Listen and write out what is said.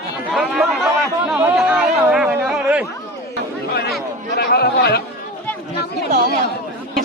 น้องเขาจะอายเหรอ เข้าเลย เข้าเลยเข้าเลย 22